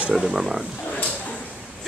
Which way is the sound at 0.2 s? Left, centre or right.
Centre.